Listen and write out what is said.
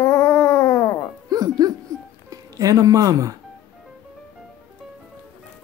And a mama.